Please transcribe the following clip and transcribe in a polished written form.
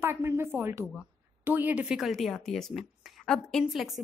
Department में fault होगा, तो ये डिफिकल्टी आती है इसमें। अब इनफ्लेक्सिबल।